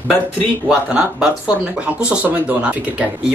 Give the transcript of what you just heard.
Part 3 waa tana, part 4 ne waxaan kusoo samayn doonaa fikirkaaga iyo.